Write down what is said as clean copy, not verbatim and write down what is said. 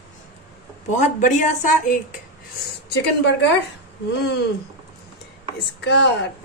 बहुत बढ़िया सा एक चिकन बर्गर। इसका।